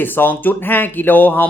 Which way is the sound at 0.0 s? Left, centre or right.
Left.